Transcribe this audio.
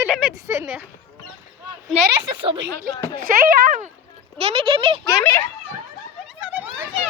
Sobelemedi seni. Neresi sobeli ki? Şey ya. Gemi gemi gemi.